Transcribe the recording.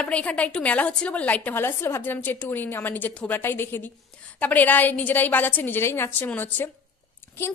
তারপরে এখানটা একটু মেলা হচ্ছিল বলে লাইটটা ভালো আসছিল, ভাবছিলাম যে একটু আমার নিজের থোবড়াটাই দেখে দিই। তারপরে এরা নিজেরাই বাজাচ্ছে, নিজেরাই নাচছে মনে হচ্ছে। কিন্তু।